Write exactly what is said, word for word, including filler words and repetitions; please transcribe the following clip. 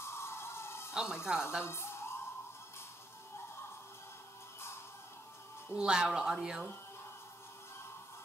Oh my god, that was loud audio.